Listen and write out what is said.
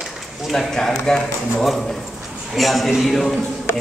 Una carga enorme que ha tenido.